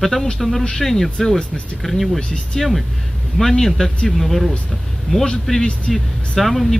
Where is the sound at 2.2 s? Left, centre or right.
Left.